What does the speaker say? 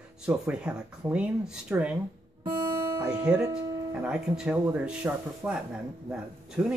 So if we have a clean string, I hit it, and I can tell whether it's sharp or flat. Now tuning.